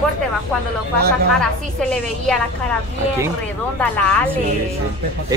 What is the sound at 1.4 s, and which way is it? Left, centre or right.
Speech, centre.